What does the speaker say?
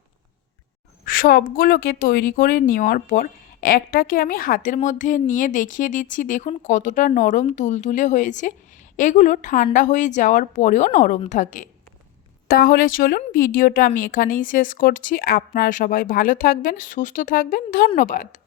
সবগুলোকে তৈরি করে নেওয়ার পর একটাকে আমি হাতের মধ্যে নিয়ে দেখিয়ে দিচ্ছি, দেখুন কতটা নরম তুলতুলে হয়েছে। এগুলো ঠান্ডা হয়ে যাওয়ার পরেও নরম থাকে। তাহলে চলুন ভিডিওটা আমি এখানেই শেষ করছি। আপনারা সবাই ভালো থাকবেন, সুস্থ থাকবেন। ধন্যবাদ।